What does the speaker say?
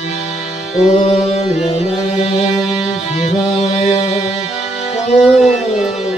Om Namah Shivaya. Om.